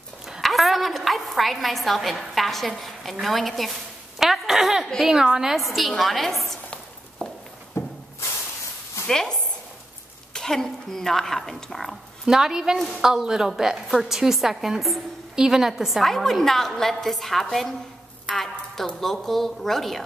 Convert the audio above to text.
As someone who, I pride myself in fashion and knowing a thing. And being honest. Being honest. This cannot happen tomorrow. Not even a little bit for 2 seconds, even at the ceremony. I would not let this happen at the local rodeo.